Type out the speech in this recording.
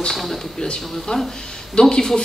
De la population rurale. Donc il faut